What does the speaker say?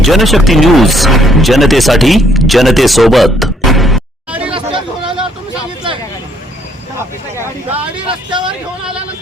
Janshakti news, जनतेसाठी जनतेसोबत. गाडी रस्त्यावर घेऊन आल्यावर तुम्ही सांगितलंय, गाडी रस्त्यावर घेऊन आल्यानंतर.